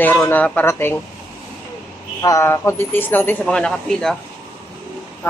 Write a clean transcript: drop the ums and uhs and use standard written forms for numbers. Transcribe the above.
Na parating. Konti tiis lang din sa mga nakapila.